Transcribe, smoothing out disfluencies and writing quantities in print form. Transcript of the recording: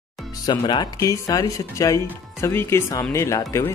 सम्राट की सारी सच्चाई सभी के सामने लाते हुए।